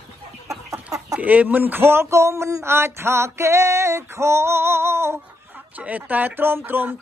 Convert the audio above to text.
គេមិនខ្វល់ក៏មិនអាចថាគេខចេះតែទ្រាំទ្រាំ។